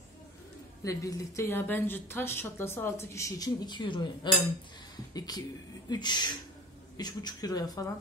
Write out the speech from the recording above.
Ile birlikte ya bence taş çatlasa 6 kişi için 2 euro, 2, 3, 3,5 euroya falan.